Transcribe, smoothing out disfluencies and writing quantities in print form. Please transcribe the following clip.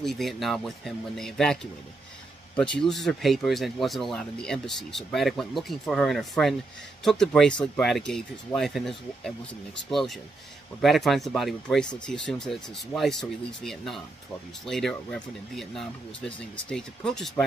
Leave Vietnam with him when they evacuated. But she loses her papers and wasn't allowed in the embassy, so Braddock went looking for her, and her friend took the bracelet Braddock gave his wife, and it was an explosion. When Braddock finds the body with bracelets, he assumes that it's his wife, so he leaves Vietnam. 12 years later, a reverend in Vietnam who was visiting the States approaches Braddock.